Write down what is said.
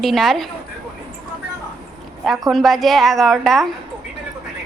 Dinner. এখন বাজে 11টা।